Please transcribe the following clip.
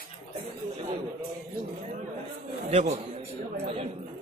देखो।